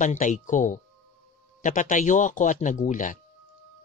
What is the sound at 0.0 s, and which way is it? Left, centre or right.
Speech, left.